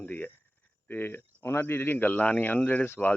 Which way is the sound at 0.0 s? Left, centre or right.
Left.